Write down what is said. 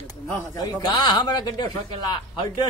हां। का हमरा के दे सकेला? है दे।